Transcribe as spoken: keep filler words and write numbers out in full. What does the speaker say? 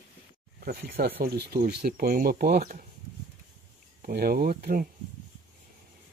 Para fixação do estojo, você põe uma porca, põe a outra.